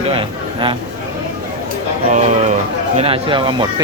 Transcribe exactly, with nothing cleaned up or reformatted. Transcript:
ด้วยนะ เออไม่น่าเชื่อว่าหมด